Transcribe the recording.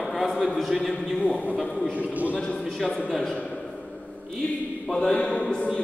Оказывать движение в него, атакующий, чтобы он начал смещаться дальше. И подаю руку снизу.